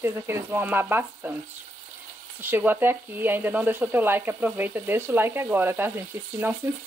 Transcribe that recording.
Certeza que eles vão amar bastante. Se chegou até aqui e ainda não deixou teu like, aproveita, deixa o like agora, tá, gente? E se não se inscreveu,